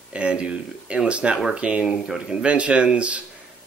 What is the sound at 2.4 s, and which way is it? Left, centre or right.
Speech, right.